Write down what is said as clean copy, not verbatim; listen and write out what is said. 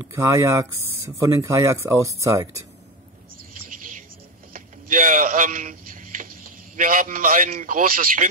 Kajaks, von den Kajaks aus zeigt. Ja, wir haben ein großes